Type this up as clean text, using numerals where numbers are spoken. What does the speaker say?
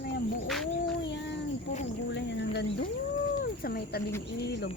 Na yan, buo yan. Puro gulay yan hanggang doon sa may tabing ilog.